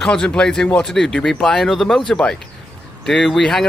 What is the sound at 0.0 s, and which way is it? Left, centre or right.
Speech, centre.